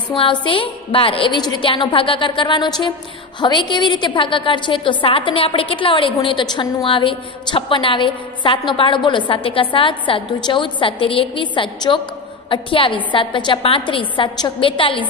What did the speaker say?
શું આવશે? 12. એવી જ રીતે આનો ભાગાકાર કરવાનો છે. હવે કેવી રીતે ભાગાકાર છે? તો 7ને આપણે કેટલા વડે ગુણીએ તો 96 આવે, 56 આવે. 7નો પાડો બોલો, 7 એકા 7, 7 દુ 14, 7 તેરી 21, 7 ચોક 28, 7 પચા 35, 7 છક 42.